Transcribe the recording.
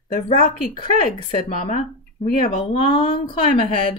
The Rocky Craig, said Mama. We have a long climb ahead.